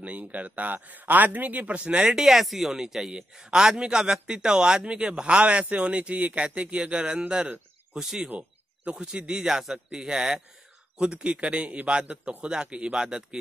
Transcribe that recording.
नहीं करता। आदमी की पर्सनैलिटी ऐसी होनी चाहिए, आदमी का व्यक्तित्व, आदमी के भाव ऐसे होने चाहिए। कहते कि अगर अंदर खुशी हो तो खुशी दी जा सकती है। खुद की करें इबादत तो खुदा की इबादत की।